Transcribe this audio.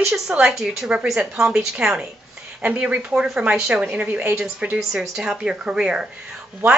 We should select you to represent Palm Beach County and be a reporter for my show and interview agents, producers to help your career. Why